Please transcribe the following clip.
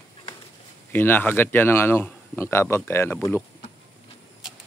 Kinakagat yan ng ano, ng kabag kaya nabulok.